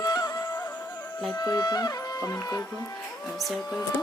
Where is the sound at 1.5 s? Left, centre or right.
Left.